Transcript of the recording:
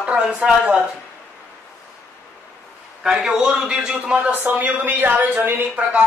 હંસરાજ હાથી, કારણ કે ઓ રુધિર જૂથમાં તો સંયુગ્મી જ આવે જનીનિક પ્રકાર.